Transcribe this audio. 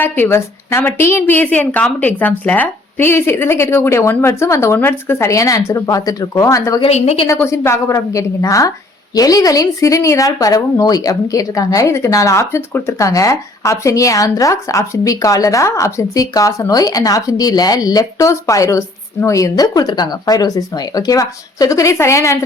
Viewers, நம்ம TNPSC and competitive எக்ஸாம்ஸ்ல previous இதில் கேட்கக்கூடிய ஒன் வேர்ட்ஸும் அந்த ஒன் வேர்ட்ஸ்க்கு சரியான ஆன்சரும் பார்த்துட்டு இருக்கோம். அந்த வகையில் இன்னைக்கு என்ன கொஸ்டின் பார்க்க போறோம் அப்படின்னு கேட்டீங்கன்னா, எலிகளின் சிறுநீரால் பரவும் நோய் அப்படின்னு கேட்டிருக்காங்க. இதுக்கு நாலு ஆப்ஷன்ஸ் கொடுத்துருக்காங்க. Option A anthrax, option B cholera, option C காச நோய் அண்ட் ஆப்ஷன் டில லெப்டோஸ்பைரோஸ் நோய் வந்து கொடுத்துருக்காங்க, பைரோசிஸ் நோய். ஓகேவா? ஸோ இதுக்குரிய சரியான ஆன்சர்.